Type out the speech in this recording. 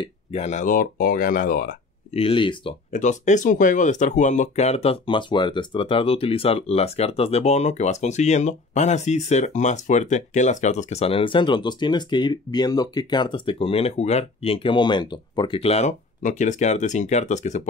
Ganador o ganadora. Y listo. Entonces es un juego de estar jugando cartas más fuertes, tratar de utilizar las cartas de bono que vas consiguiendo para así ser más fuerte que las cartas que están en el centro. Entonces tienes que ir viendo qué cartas te conviene jugar y en qué momento, porque claro, no quieres quedarte sin cartas que se